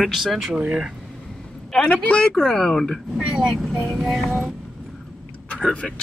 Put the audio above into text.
Ridge Central here. And a playground! I like playground. Perfect.